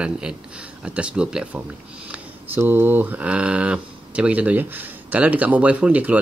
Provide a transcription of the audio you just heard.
Run ad atas dua platform ni. So saya bagi contoh ya. Kalau dekat mobile phone dia keluar.